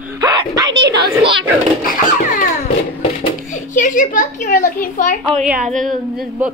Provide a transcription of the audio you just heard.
I need those lockers. Here's your book you were looking for. Oh yeah, this book.